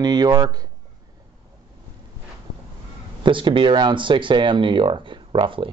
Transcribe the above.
New York. This could be around 6 a.m. New York, roughly.